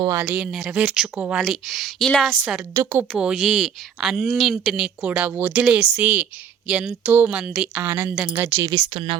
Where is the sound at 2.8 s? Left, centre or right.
Right.